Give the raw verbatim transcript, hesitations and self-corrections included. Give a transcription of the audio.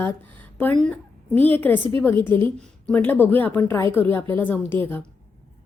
पण मी एक रेसिपी बघितलेली, म्हटलं बघूया आपण ट्राय करूया, आपल्याला जमते का.